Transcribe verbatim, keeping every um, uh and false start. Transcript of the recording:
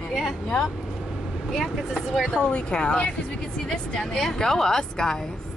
Yeah. Yep. Yeah, because this is where the... Holy cow. Yeah, because we can see this down there. Yeah. Go us, guys.